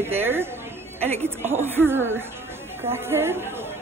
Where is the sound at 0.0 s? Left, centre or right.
Centre.